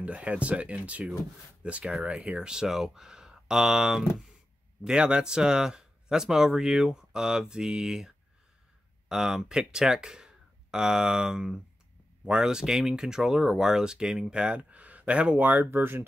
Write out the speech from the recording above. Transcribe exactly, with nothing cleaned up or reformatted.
A headset into this guy right here. So, um, yeah, that's uh, that's my overview of the um, PICTEK um, wireless gaming controller or wireless gaming pad. They have a wired version.